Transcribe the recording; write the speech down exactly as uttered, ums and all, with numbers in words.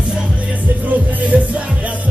Если вдруг на небесах я.